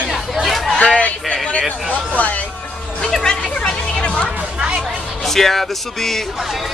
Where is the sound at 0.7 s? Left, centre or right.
Left.